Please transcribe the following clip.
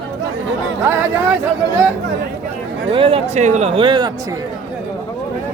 হয়ে যাচ্ছে, এগুলো হয়ে যাচ্ছে।